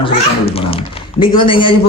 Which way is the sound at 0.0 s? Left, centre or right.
Centre.